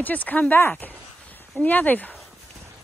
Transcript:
Just come back. And yeah, they've